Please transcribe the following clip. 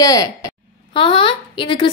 ஆஹா, இந்த.